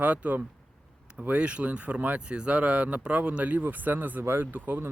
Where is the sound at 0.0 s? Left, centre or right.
Right.